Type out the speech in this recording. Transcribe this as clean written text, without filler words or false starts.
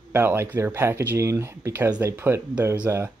about like their packaging, because they put those